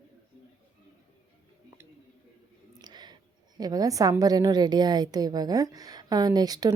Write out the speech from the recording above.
ಇವಾಗ ಸಾಂಬಾರೇನೋ ರೆಡಿ ಆಯಿತು. ಇವಾಗ ನೆಕ್ಸ್ಟು.